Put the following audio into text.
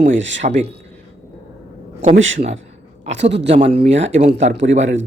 সময়ের সাবেক কমিশনার আসাদুজ্জামান মিয়া এবং তার পরিবারের।